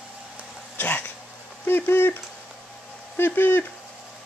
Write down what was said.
Jack. Beep, beep. Beep, beep.